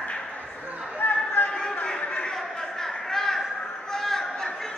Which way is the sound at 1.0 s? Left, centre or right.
Left.